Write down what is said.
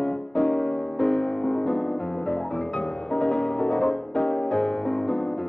(no speech)